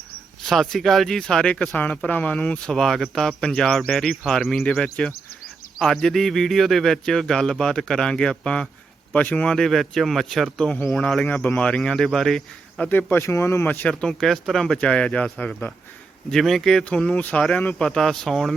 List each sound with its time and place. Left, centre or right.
0.4 s speech: centre
2.7 s a man's voice: centre
11.3 s speech: left; by 12.8 s centre
12.8 s speech: left
13.2 s speech: left
13.8 s speech: centre
16.3 s a man's voice: centre
17.0 s speech: left; by 18.5 s centre